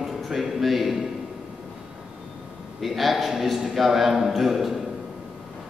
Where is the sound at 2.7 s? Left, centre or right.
Centre.